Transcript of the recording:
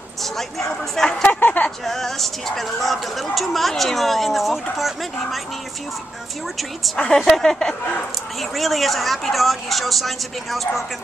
Slightly overfed. Just he's been loved a little too much in the food department. He might need a few fewer treats. He really is a happy dog. He shows signs of being housebroken.